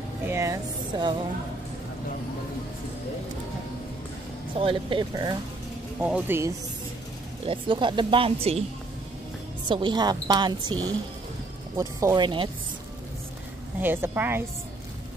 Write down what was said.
Yes, so toilet paper, all these. Let's look at the Bounty. So we have Bounty with 4 in it. And here's the price.